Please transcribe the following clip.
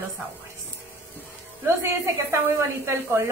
Los sabores. Lucy dice que está muy bonito el color.